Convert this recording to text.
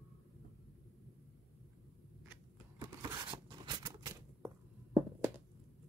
(no speech)